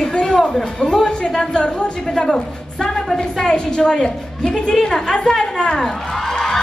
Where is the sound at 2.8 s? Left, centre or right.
Centre.